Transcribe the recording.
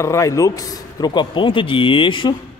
Hilux, trocou a ponta de eixo.